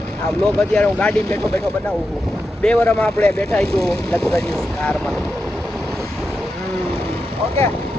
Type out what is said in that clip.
આ વ્લોગ અત્યારે હું ગાડીમાં બેઠો બેઠો બનાવું છું. 2 વર્ષમાં આપણે બેઠા છું લક્ઝરિયસ કારમાં. ઓકે.